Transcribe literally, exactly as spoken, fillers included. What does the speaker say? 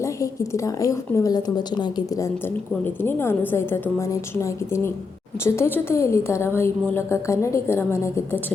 ಹೇಗಿದ್ದೀರಾ? I hope ನೀವೆಲ್ಲ ತುಂಬ ಚೆನ್ನಾಗಿದ್ದೀರಾ ಅಂತ ಅಂದ್ಕೊಂಡಿದ್ದೀನಿ. ನಾನು ಸಹಿತ ತುಂಬಾ ಚೆನ್ನಾಗಿದ್ದೀನಿ. ಜೊತೆ ಜೊತೆಯಲ್ಲಿ ಧಾರಾವಾಹಿ ಮೂಲಕ ಕನ್ನಡಿಗರ ಮನಗೆದ್ದ.